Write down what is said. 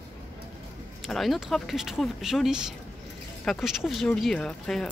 Alors une autre robe que je trouve jolie. Enfin que je trouve jolie, après.